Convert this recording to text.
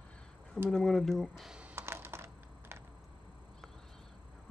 I mean, I'm gonna do.